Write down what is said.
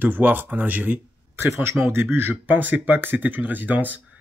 De voir en Algérie. Très franchement, au début, je pensais pas que c'était une résidence.